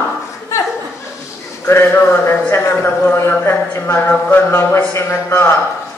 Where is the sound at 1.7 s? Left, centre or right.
Left.